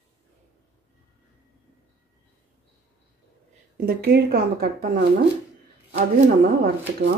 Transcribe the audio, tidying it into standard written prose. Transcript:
இந்த கீழ்காம்பு கட் பண்ணாமல் அதையும் நம்ம வறுத்துக்கலாம்.